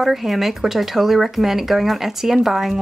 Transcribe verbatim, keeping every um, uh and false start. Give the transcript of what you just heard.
Hammock, which I totally recommend going on Etsy and buying.